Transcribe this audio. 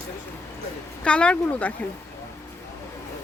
কালারগুলো দেখেন।